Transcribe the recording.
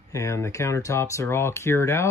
And the countertops are all cured out.